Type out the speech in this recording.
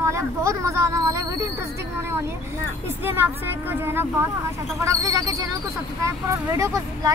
वाला है, बहुत मज़ा आने वाला है, वीडियो इंटरेस्टिंग होने वाली है। इसलिए मैं आपसे एक जो है ना बात करना चाहता हूँ, फटाफट से जाके चैनल को सब्सक्राइब करो और वीडियो को लाइक।